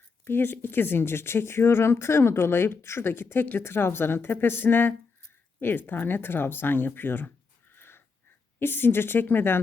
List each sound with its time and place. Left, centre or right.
0.3 s speech: left
3.6 s speech: left
7.8 s wheeze: left
8.5 s speech: left